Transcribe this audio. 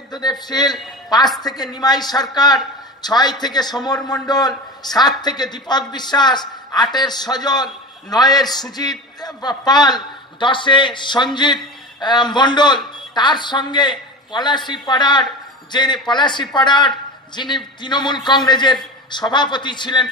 বুদ্ধদেব শীল, 5 থেকে নিমাই সরকার, 6 থেকে সমর মণ্ডল, 7 থেকে দীপক বিশ্বাস, 8-এর সজল, 9-এর সুজিত পাল, 10-এ সঞ্জিত মণ্ডল। তার সঙ্গে পলাশিপাড়ার যিনি তৃণমূল কংগ্রেসের সভাপতি ছিলেন।